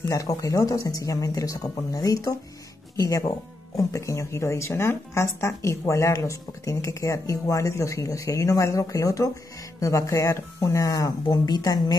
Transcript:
largo que el otro, sencillamente lo saco por un ladito y le hago un pequeño giro adicional hasta igualarlos, porque tienen que quedar iguales los giros. Si hay uno más largo que el otro, nos va a crear una bombita en medio.